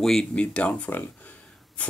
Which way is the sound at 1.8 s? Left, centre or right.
Left.